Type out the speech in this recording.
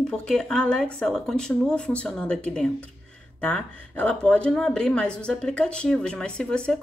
Porque a Alexa, ela continua funcionando aqui dentro, tá? Ela pode não abrir mais os aplicativos, mas se você